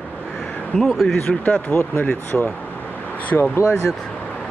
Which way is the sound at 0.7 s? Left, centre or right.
Centre.